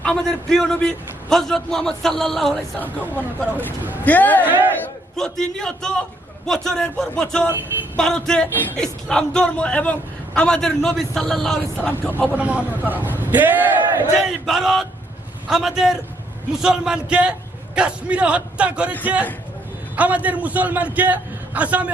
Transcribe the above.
আমাদের প্রিয় নবী হযরত মুহাম্মদ সাল্লাল্লাহু আলাইহি সাল্লামকে অবমাননা করা হয়েছিল। প্রতিনিয়ত বছরের পর বছর ভারতে ইসলাম ধর্ম এবং আমাদের নবী সাল্লাল্লাহু আলাইহি সাল্লামকে অবমাননা করা হয়। যেই ভারত আমাদের মুসলমানকে কাশ্মীরে হত্যা করেছে, আমাদের মুসলমানকে আসামে।